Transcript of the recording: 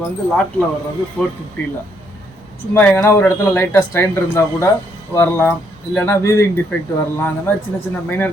வந்து லாட்டில் வர்றது 450ல். சும்மா எங்கன்னா ஒரு இடத்துல லைட்டாக ஸ்ட்ரைன் இருந்தால் கூட வரலாம், இல்லைன்னா வீவிங் டிஃபெக்ட் வரலாம். அந்த மாதிரி சின்ன சின்ன மைனர்.